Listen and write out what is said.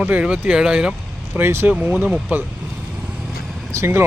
77,000, price 3.30, single.